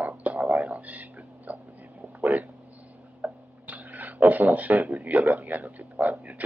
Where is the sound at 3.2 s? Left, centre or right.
Right.